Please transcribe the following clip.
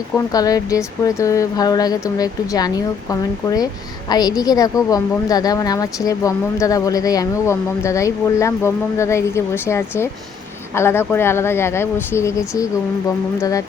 কোন কালারের ড্রেস পরে তো ভালো লাগে তোমরা একটু জানিও কমেন্ট করে। আর এদিকে দেখো বমবম দাদা, মানে আমার ছেলে বমবম দাদা বলে দেয়, আমিও বমবম দাদাই বললাম। বমবম দাদা এদিকে বসে আছে, আলাদা করে আলাদা জায়গায় বসিয়ে রেখেছি বমবম দাদা।